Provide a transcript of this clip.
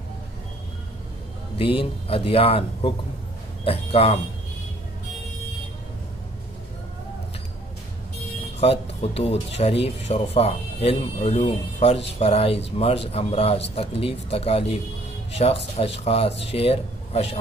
दीन अदियान, हुक्म अहकाम। ख़त ख़ुतूत, शरीफ शरफ़ा, इल्म उलूम, फ़र्ज़ फ़राइज़, मर्ज़ अमराज़, तकलीफ़ तकालीफ, शख्स अशख़ास, शेर।